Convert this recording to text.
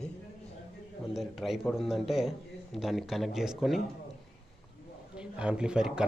మన దగ్గర ట్రైపాడ్ ఉందంటే దాన్ని కనెక్ట్ చేసుకొని యాంప్లిఫైర్.